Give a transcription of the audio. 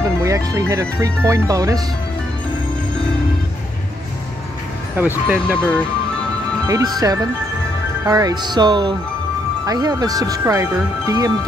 We actually hit a 3-coin bonus. That was spin number 87. All right, so I have a subscriber, DMD.